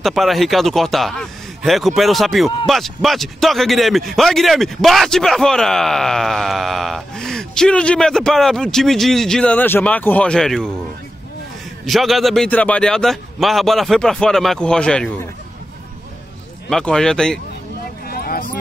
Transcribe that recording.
Para Ricardo Costa. Recupera o Sapinho. Bate, bate, toca Guilherme. Vai, Guilherme, bate pra fora. Tiro de meta para o time de Laranja, Marco Rogério. Jogada bem trabalhada, mas a bola foi pra fora, Marco Rogério. Marco Rogério tem.